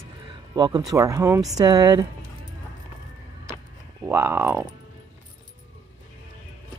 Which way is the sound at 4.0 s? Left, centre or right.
Centre.